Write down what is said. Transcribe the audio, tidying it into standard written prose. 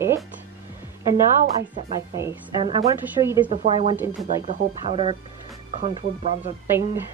It. And now I set my face, and I wanted to show you this before I went into like the whole powder contour bronzer thing.